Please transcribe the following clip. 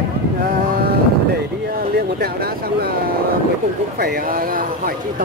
Để đi liệng một tẹo đã, xong là cuối cùng cũng phải hỏi chị.